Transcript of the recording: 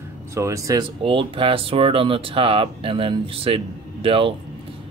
So it says old password on the top, and then you say Dell.